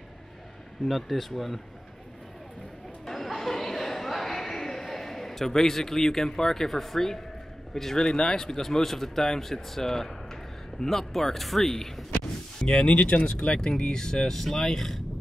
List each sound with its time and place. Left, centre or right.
0.8 s speech: centre
3.1 s a sound: centre
7.7 s speech: centre
12.1 s speech: left